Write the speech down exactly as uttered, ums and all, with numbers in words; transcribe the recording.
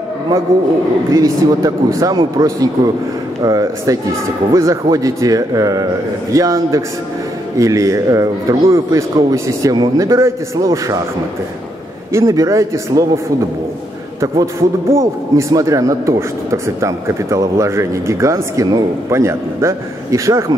Могу привести вот такую самую простенькую э, статистику. Вы заходите э, в Яндекс или э, в другую поисковую систему, набираете слово «шахматы» и набираете слово «футбол». Так вот, футбол, несмотря на то, что, так сказать, там капиталовложения гигантские, ну, понятно, да, и шахматы.